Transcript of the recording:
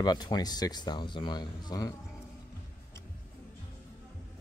About 26,000 miles on it.